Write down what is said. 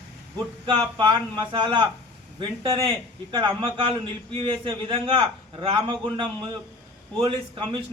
Gutka, pan masala వెంటనే ఇక్కడ అమ్మకాలు నిలిపివేసే విధంగా రామగుండం పోలీస్ కమిషనర్.